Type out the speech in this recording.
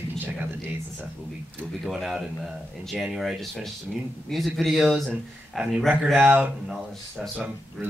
You can check out the dates and stuff. We'll be going out in January. I just finished some music videos and have a new record out and all this stuff. So I'm really